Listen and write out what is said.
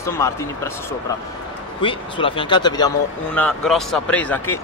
Aston Martin impresso sopra. Qui sulla fiancata vediamo una grossa presa che